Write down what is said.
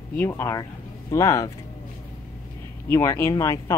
You are loved. You are in my thoughts.